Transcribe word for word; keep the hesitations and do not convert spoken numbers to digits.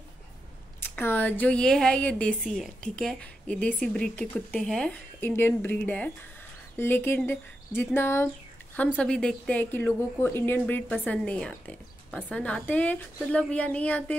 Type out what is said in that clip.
जो ये है ये देसी है, ठीक है, ये देसी ब्रीड के कुत्ते हैं, इंडियन ब्रीड है। लेकिन जितना हम सभी देखते हैं कि लोगों को इंडियन ब्रीड पसंद नहीं आते, पसंद आते हैं मतलब या नहीं आते।